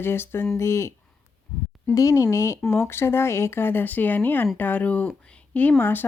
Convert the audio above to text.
చేస్తుంది. దీనిని మోక్షద ఏకాదశి అని అంటారు. ఈ మాస.